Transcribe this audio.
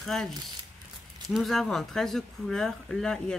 Ravie. Nous avons 13 couleurs. Là, il y a